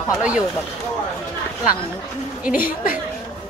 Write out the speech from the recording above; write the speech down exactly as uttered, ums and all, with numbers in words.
เพราะเราอยู่แบบ หลังอีนี่